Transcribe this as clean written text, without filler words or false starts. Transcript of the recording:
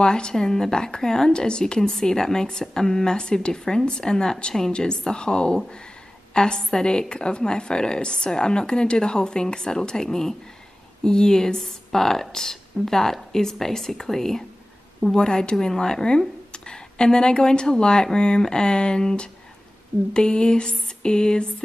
Whiten the background. As you can see, that makes a massive difference and that changes the whole aesthetic of my photos. So I'm not going to do the whole thing because that'll take me years, but that is basically what I do in Lightroom. And then I go into Lightroom, and this is